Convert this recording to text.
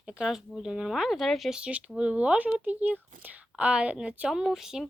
Якраз буде нормально. Зараз я трішки буду вложувати їх. А на цьому всім.